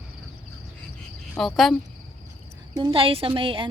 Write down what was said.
Oh, come. Doon tayo sa may ano.